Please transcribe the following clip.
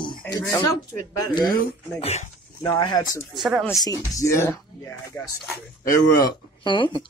It's soaked with butter. You? No, I had some food. Set it on the seat. Yeah. Yeah, I got some food. Hey, what up? Hmm?